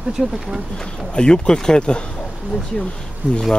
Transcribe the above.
Это что такое? А юбка какая-то. Зачем? Не знаю.